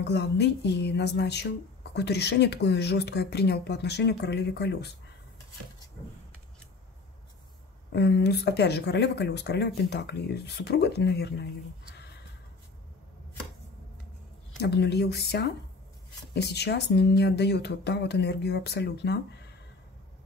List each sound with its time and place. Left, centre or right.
0.0 s speech: left
7.9 s speech: left
14.6 s speech: left